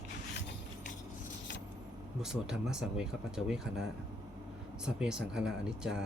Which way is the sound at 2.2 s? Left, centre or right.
Centre.